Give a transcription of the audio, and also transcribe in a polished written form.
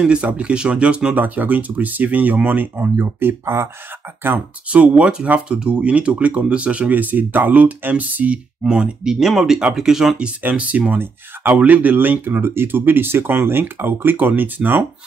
This application, just know that you are going to be receiving your money on your PayPal account. So what you have to do, you need to click on this section where it says download MCMoney. The name of the application is MCMoney. I will leave the link, it will be the second link. I will click on it now.